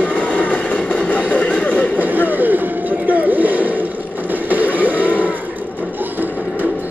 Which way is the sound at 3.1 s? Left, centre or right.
Right.